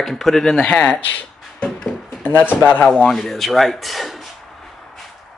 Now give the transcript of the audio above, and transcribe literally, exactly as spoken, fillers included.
I can put it in the hatch, and that's about how long it is, right?